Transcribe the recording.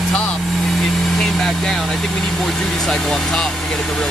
Top, it came back down. I think we need more duty cycle up top to get it to really.